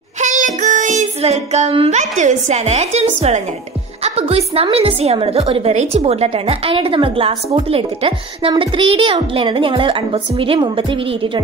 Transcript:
Hello guys, welcome back to Sanatans Valanjattu. അപ്പോൾ guys, നമ്മൾ ഇന്ന് ചെയ്യാൻ പോകുന്നത് ഒരു വെറൈറ്റി ബോട്ടിലായിട്ടാണ്. അതിനായിട്ട് നമ്മൾ ഗ്ലാസ് ബോട്ടിൽ എടുത്തിട്ട് നമ്മുടെ 3D outliner ഞങ്ങൾ അൺബോക്സിംഗ് വീഡിയോ മുമ്പത്തെ വീഡിയോ ഇട്ടിട്ടുണ്ട്.